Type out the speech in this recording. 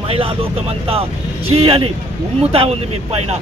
మహిళా లోకమంతా చీ అని ఉమ్ముతా ఉంది మీ పైన.